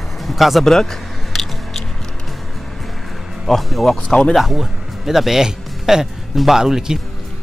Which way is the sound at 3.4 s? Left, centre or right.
Centre.